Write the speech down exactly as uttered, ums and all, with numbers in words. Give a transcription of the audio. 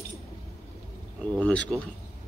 अब हम इसको।